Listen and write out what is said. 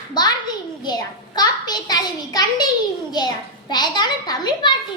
பாரதி இங்கேதான், காப்பிய தலைவி கண்ணகி இங்கேதான், வயதான தமிழ் பாட்டி.